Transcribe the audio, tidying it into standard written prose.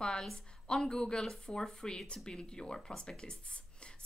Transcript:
On Google for free to build your prospect lists.